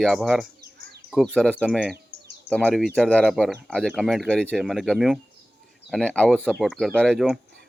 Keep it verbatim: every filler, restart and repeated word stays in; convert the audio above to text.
આભાર. ખૂબ સરસ તમે તમારી વિચારધારા પર આજે કમેન્ટ કરી છે, મને ગમ્યું અને આવો જ સપોર્ટ કરતા રહેજો.